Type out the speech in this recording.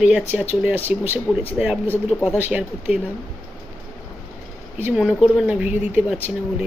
যাচ্ছি আর চলে আসছি, বসে পড়েছি, তাই আপনাদের সাথে দুটো কথা শেয়ার করতে এলাম। কিছু মনে করবেন না ভিডিও দিতে পারছি না বলে।